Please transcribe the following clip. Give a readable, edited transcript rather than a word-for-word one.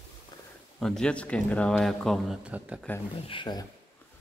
Вот детская игровая комната такая большая.